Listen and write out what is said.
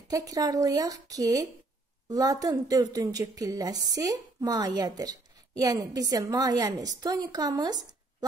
Təkrarlayaq ki, ladın dördüncü pilləsi mayədir. Yəni bizim mayəmiz, tonikamız.